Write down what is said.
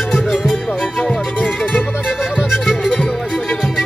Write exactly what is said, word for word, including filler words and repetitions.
今お顔はこうこうどこだっけどこだっけどこでお会いしたけど。